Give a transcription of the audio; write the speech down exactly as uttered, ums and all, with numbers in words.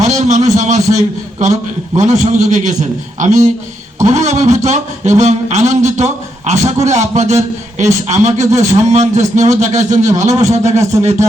ঘরের মানুষ আমার সেই গণসংযোগে গেছেন। আমি খুবই অভিভূত এবং আনন্দিত। আশা করি আপনাদের এই আমাকে যে সম্মান, যে স্নেহ দেখাচ্ছেন, যে ভালোবাসা দেখাচ্ছেন, এটা।